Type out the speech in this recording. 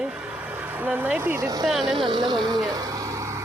നന്നായിട്ട് ഇരുട്ടാണ്, നല്ല ഭംഗിയാണ്.